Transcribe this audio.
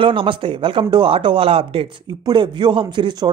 Hello నమస్తే, welcome to Autowala updates. ఇప్పుడే వ్యూహం సిరీస్.